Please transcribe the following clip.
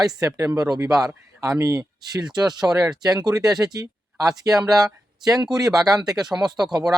22 September রবিবার আমি শিলচর শহরের চেংকুড়িতে এসেছি। আজকে আমরা চেংকুড়ি বাগান থেকে সমস্ত খবর।